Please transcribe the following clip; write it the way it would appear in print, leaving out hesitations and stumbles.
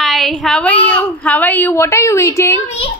Hi, how are you? How are you? What are you eating?